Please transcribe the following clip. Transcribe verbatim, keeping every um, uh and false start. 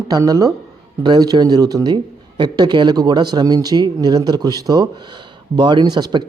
Tunnel drive చేయడం జరుగుతుంది. ఎట్టకేలకు కూడా శ్రమించి నిరంతర కృషితో బాడీని సస్పెక్ట్.